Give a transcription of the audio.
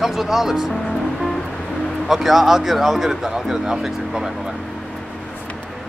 Comes with olives. Okay, I'll get it done. I'll get it done. I'll fix it. Bye bye. Bye bye.